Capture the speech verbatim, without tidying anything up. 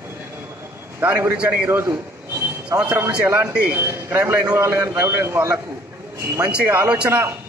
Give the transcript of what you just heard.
దాని గురించి అని ఈరోజు సంవత్సరం నుంచి ఎలాంటి క్రైమ్లో ఇన్వాల్వ్ కాని రౌడీ వాళ్లకు మంచిగా ఆలోచన.